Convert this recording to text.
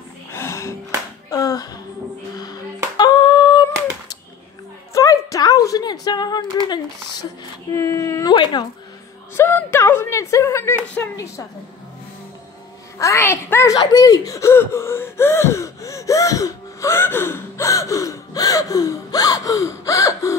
5,700 and wait, no. 7,777. Alright, better start breathing.